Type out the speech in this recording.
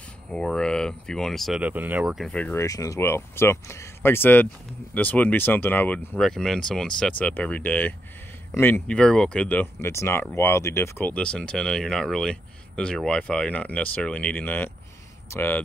Or if you want to set up in a network configuration as well. So, like I said, this wouldn't be something I would recommend someone sets up every day. I mean, you very well could, though. It's not wildly difficult, this antenna. You're not really, this is your Wi-Fi. You're not necessarily needing that.